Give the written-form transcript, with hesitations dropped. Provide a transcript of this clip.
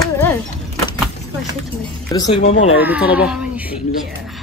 Ouais, c'est tombé. Laisse avec maman là, mets-toi là-bas. Magnifique.